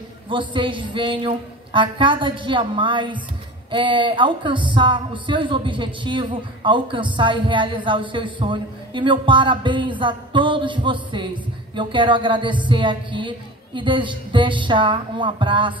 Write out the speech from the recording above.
Vocês venham a cada dia mais alcançar os seus objetivos, alcançar e realizar os seus sonhos. E meu parabéns a todos vocês. Eu quero agradecer aqui e deixar um abraço.